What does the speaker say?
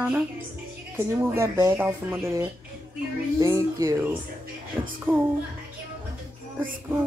Can you move that bag out from under there? Thank you. It's cool. It's cool.